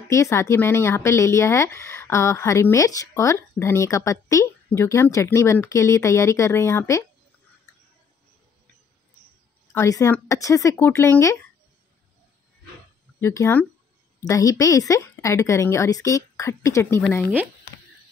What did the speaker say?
साथ ही मैंने यहाँ पे ले लिया है हरी मिर्च और धनिया का पत्ती, जो कि हम चटनी बन के लिए तैयारी कर रहे हैं यहाँ पे। और इसे हम अच्छे से कूट लेंगे, जो कि हम दही पे इसे ऐड करेंगे और इसकी एक खट्टी चटनी बनाएंगे।